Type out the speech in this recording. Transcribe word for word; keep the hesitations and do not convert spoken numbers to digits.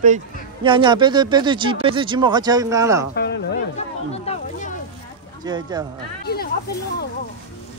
Nhà nhà bây giờ bây giờ chỉ bây giờ chỉ mà还吃干了。嗯。这这。